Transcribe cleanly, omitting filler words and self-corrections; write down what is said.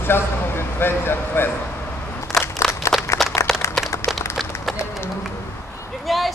Сучасному Вінтвенті Фест. Дякуємо. Рівняйсь.